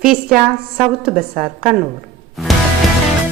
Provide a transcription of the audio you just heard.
Fiesta, South Bazar, Kannur.